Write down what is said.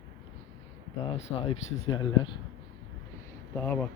Daha sahipsiz yerler. Daha bak.